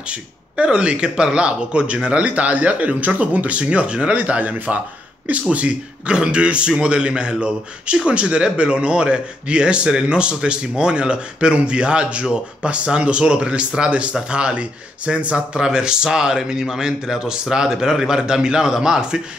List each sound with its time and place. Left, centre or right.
0.1 s speech: right
15.3 s speech: centre